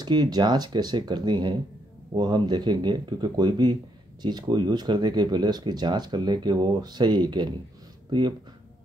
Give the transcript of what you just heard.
इसकी जांच कैसे करनी है वो हम देखेंगे, क्योंकि कोई भी चीज़ को यूज करने के पहले उसकी जांच कर लें कि वो सही है क्या नहीं। तो ये।